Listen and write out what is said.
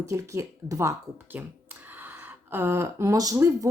Тільки два кубки. Можливо,